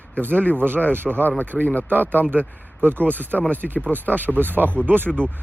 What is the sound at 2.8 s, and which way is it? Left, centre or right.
Speech, right.